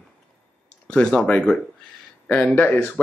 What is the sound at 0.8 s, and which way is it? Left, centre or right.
Speech, centre.